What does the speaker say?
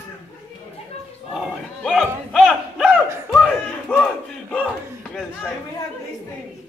Oh my God. Whoa! Ah, no! Oh, oh, oh. You guys are We have these things.